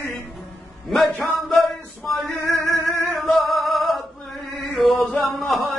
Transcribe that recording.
Mekanda İsmail adlı ozan.